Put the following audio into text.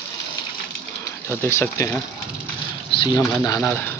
तो देख सकते हैं सीएम है नहाना।